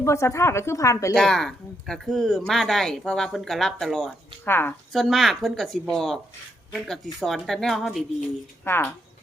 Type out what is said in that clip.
บ่ศรัทธาก็คือผ่านไปเลย จ้าก็คือมาได้เพราะว่าเพิ่นก็รับตลอด ค่ะ ส่วนมากเพิ่นก็สิบอก เพิ่นก็สิสอนแต่แนวเฮาดี ค่ะ